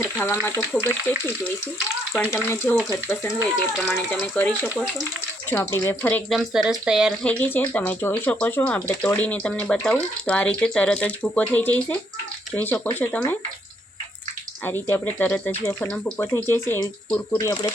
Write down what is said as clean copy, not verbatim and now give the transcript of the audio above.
ખાવામાં તો ખૂબ જ ટેસ્ટી જ હોય છે, પણ તમને જેવો ઘટ પસંદ હોય તે પ્રમાણે તમે કરી શકો છો. જો આપણી વેફર એકદમ સરસ તૈયાર થઈ ગઈ છે, તમે જોઈ શકો છો. આપણે તોડીને તમને બતાવું તો આ રીતે તરત જ ભૂકો થઈ જશે. જોઈ શકો છો તમે, આ રીતે આપણે તરત જ વેફરનો ભૂકો થઈ જશે. એવી કુરકુરી આપણે.